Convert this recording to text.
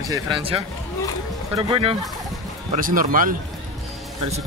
De Francia. Pero bueno, parece normal. Parece.